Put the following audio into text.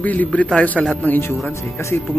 Libre tayo sa lahat ng insurance eh. Kasi